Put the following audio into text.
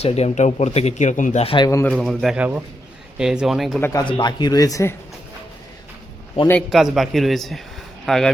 স্টেডিয়ামটা উপর থেকে কীরকম দেখায় বন্ধুরা তোমাদের দেখাবো। এই যে অনেকগুলো কাজ বাকি রয়েছে, অনেক কাজ বাকি রয়েছে। আগামী।